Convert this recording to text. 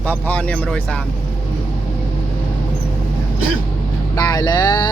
พอเนี่ย 103 ได้แล้